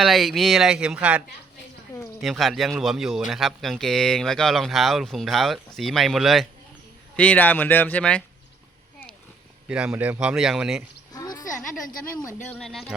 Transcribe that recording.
อะไรอีกมีอะไรเข็มขัด เข็มขัดยังหลวมอยู่นะครับ กางเกงแล้วก็รองเท้าถุงเท้าสีใหม่หมดเลย พี่ดาเหมือนเดิมใช่ไหมพี่ดาเหมือนเดิมพร้อมหรือยังวันนี้ ลูกเสือหน้าเดินจะไม่เหมือนเดิมแล้วนะคะ